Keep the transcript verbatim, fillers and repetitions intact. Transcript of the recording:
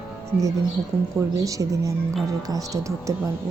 যেদিন হুকুম করবে সেদিনে আমি ঘরের কাজটা ধরতে পারবো।